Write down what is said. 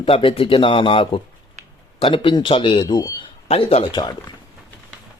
వెతికినా నాకు కనిపించలేదు అని తలచాడు.